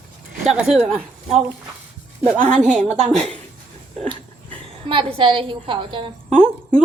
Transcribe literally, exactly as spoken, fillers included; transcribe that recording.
เจ้าก็ซื้อแบบอ่ะเอาแบบอาหารแห้งมาตั้ง มาแต่ใส่เลยหิวข้าวจ้ะ อ๋อ.